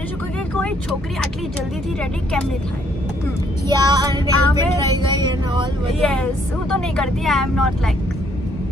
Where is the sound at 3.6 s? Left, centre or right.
Centre.